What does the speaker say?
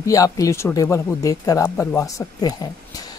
भी आपके लिए सूटेबल है वो देखकर आप बनवा सकते हैं।